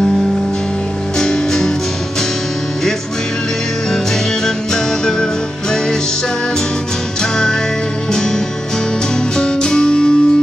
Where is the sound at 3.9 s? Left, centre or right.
Centre.